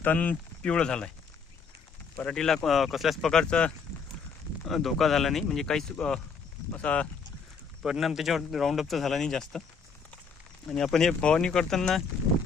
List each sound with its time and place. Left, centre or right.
0.0 s speech: left
2.3 s speech: centre
4.6 s speech: centre
7.9 s speech: centre
10.7 s speech: centre